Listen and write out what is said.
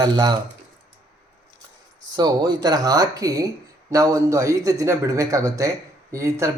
So ಈ ಥರ ಹಾಕಿ ನಾವೊಂದು 5 ದಿನ ಬಿಡಬೇಕಾಗುತ್ತೆ ಈ ಥರ.